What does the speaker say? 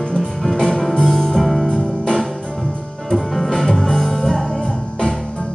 Yeah.